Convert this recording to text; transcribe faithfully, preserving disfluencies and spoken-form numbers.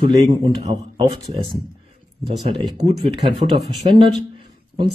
Legen und auch aufzuessen. Und das ist halt echt gut, wird kein Futter verschwendet und